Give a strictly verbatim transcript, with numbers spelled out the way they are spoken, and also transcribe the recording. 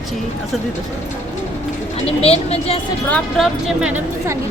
असं देत असतो. आणि मेन म्हणजे असं ड्रॉप ड्रॉप जे मॅडमनी सांगितलं.